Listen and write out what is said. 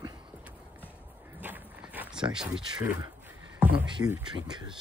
It's actually true. Not few drinkers.